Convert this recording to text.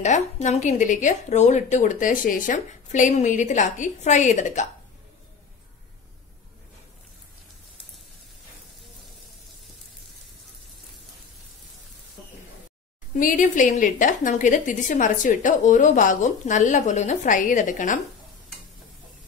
നമുക്ക് ഇതിലേക്ക് റോൾ ഇട്ട് കൊടുത്ത ശേഷം ഫ്ലെയിം മീഡിയത്തിലാക്കി ഫ്രൈ ചെയ്തെടുക്കാം. മീഡിയം ഫ്ലെയിമിലിട്ട് നമുക്കിത് തിരിച്ചു മറിച്ചു വിട്ട് ഓരോ ഭാഗവും നല്ലപോലെ ഒന്ന് ഫ്രൈ ചെയ്തെടുക്കണം.